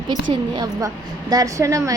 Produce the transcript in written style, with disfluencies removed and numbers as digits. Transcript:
అనిపించింది అబ్బా దర్శనం.